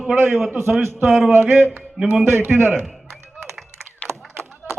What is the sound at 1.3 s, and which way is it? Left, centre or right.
A man's voice, right.